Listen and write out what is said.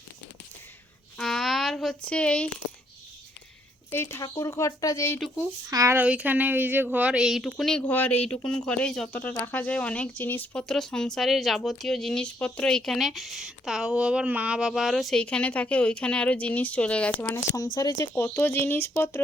আর হচ্ছে এই এই ঠাকুর ঘরটা যেইটুকু, আর ওইখানে ওই যে ঘর, এইটুকুনি ঘর, এইটুকুন ঘরেই যতটা রাখা যায় অনেক জিনিসপত্র, সংসারের যাবতীয় জিনিসপত্র এইখানে। তাও আবার মা বাবা আরও সেইখানে থাকে, ওইখানে আরও জিনিস চলে গেছে। মানে সংসারে যে কত জিনিসপত্র।